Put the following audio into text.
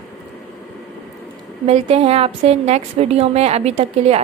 मिलते हैं आपसे नेक्स्ट वीडियो में, अभी तक के लिए।